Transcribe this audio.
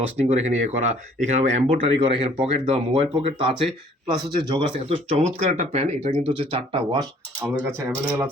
Dusting করে এখানে ইয়ে করা, এখানে আবার এম্ব্রয়ডারি করা, এখানে পকেট দেওয়া, মোবাইল পকেট তো আছে, প্লাস হচ্ছে জগার্স। এত চমৎকার একটা প্যান্ট, এটা কিন্তু হচ্ছে চারটা ওয়াশ আমাদের কাছে অ্যাভেলেবেল আছে।